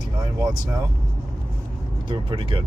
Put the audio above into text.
9 watts now. We're doing pretty good.